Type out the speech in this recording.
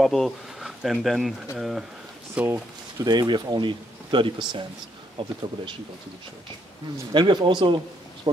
Trouble, and then so today we have only 30% of the population go to the church. And we have also